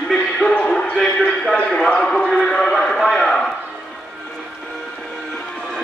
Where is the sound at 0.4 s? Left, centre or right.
Centre.